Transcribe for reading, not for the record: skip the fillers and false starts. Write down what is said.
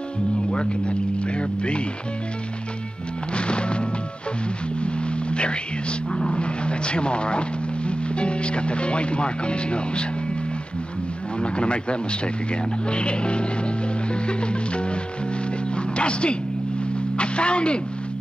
Where can that bear be? There he is. Yeah, that's him, all right. He's got that white mark on his nose. I'm not going to make that mistake again. Dusty! I found him!